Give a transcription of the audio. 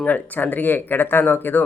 നിങ്ങൾ ചന്ദ്രികയെ കിടത്താൻ നോക്കിയതും.